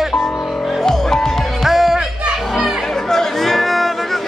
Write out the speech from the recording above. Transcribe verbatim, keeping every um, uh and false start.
Hey. Yeah, nigga.